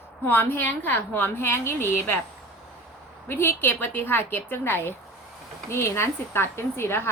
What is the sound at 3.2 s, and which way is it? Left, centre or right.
A woman's voice, left.